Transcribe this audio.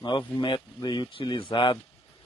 Novo método aí utilizado.